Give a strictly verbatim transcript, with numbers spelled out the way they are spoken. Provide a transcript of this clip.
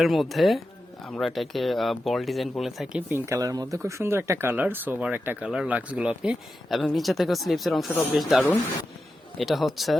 এর মধ্যে আমরা এটাকে বল ডিজাইন বলে থাকি। পিঙ্ক কালারের মধ্যে খুব সুন্দর একটা কালার, সোভার একটা কালার, লাক্স গোলাপি, এবং নিচে থেকে স্লিভসের অংশটা বেশ দারুণ। এটা হচ্ছে।